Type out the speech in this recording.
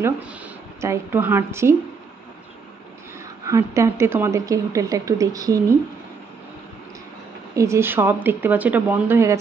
তাই একটু হাঁটছি, হাঁটতে হাঁটতে তোমাদেরকে হোটেলটা একটু দেখিয়ে নিই। এই যে সব দেখতে পাচ্ছ, এটা বন্ধ হয়ে গেছে।